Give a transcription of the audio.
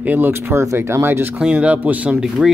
It looks perfect. I might just clean it up with some